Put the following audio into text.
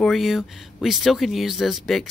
For you. We still can use this Bic.